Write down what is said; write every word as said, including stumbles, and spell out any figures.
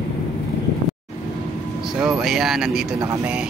So, ayan, nandito na kami.